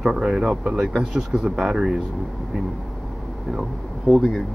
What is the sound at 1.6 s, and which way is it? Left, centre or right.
Speech, centre.